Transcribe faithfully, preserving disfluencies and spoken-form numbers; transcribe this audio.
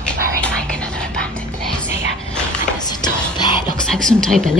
We're in like another abandoned place here, and there's a door there. It looks like some type of